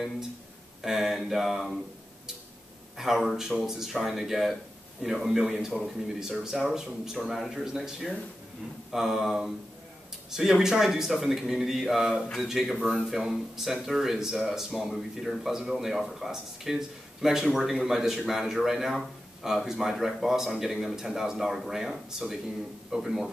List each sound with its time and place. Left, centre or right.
0.8 s speech: centre
3.0 s speech: centre